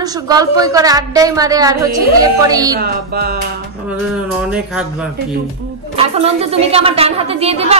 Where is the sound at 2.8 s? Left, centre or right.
Right.